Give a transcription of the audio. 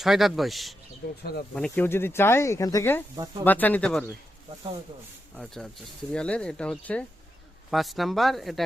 6 দাঁত বয়স, মানে কেউ যদি চায় এখান থেকে বাচ্চা নিতে পারবে। আচ্ছা আচ্ছা, সিরিয়ালের এটা হচ্ছে 5 নাম্বার, এটা।